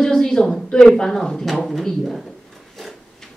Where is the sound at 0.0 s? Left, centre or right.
Centre.